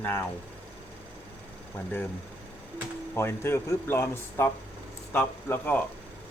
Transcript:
Now เหมือนเดิม พอ enter ปุ๊บรอมัน stop stop แล้วก็